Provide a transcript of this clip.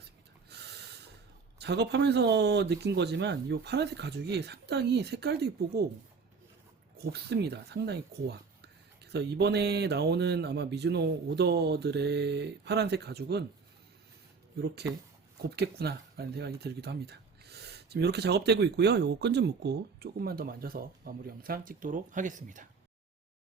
작업하면서 느낀 거지만 이 파란색 가죽이 상당히 색깔도 이쁘고 곱습니다. 상당히 고와. 그래서 이번에 나오는 아마 미즈노 오더들의 파란색 가죽은 이렇게 곱겠구나 라는 생각이 들기도 합니다. 지금 이렇게 작업되고 있고요. 요거 끈 좀 묶고 조금만 더 만져서 마무리 영상 찍도록 하겠습니다.